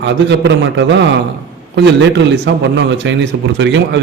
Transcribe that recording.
அதுக்கப்புறமேட்டா தான் கொஞ்சம் லேட் ரிலீஸாக பண்ணுவாங்க சைனீஸை பொறுத்த வரைக்கும். அது.